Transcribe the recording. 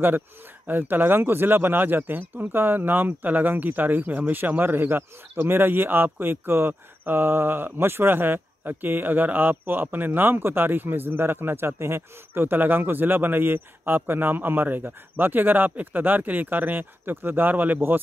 अगर तलागंग को ज़िला बना जाते हैं तो उनका नाम तलागंग की तारीख़ में हमेशा अमर रहेगा। तो मेरा ये आपको एक मशवरा है कि अगर आप अपने नाम को तारीख़ में ज़िंदा रखना चाहते हैं तो तलागंग को ज़िला बनाइए, आपका नाम अमर रहेगा। बाकी अगर आप इक़्तिदार के लिए कर रहे हैं तो इक़्तिदार वाले बहुत।